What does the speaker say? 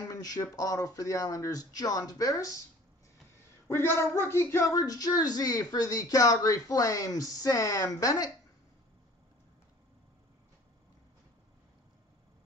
Penmanship auto for the Islanders, John Tavares. We've got a rookie coverage jersey for the Calgary Flames, Sam Bennett.